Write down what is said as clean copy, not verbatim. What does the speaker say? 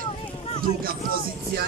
Druga pozicija.